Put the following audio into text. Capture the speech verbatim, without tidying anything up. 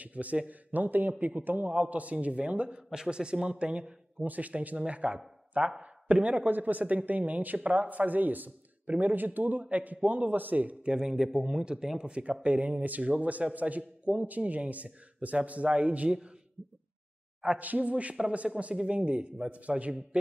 Que você não tenha pico tão alto assim de venda, mas que você se mantenha consistente no mercado, tá? Primeira coisa que você tem que ter em mente para fazer isso. Primeiro de tudo é que quando você quer vender por muito tempo, ficar perene nesse jogo, você vai precisar de contingência. Você vai precisar aí de ativos para você conseguir vender. Vai precisar de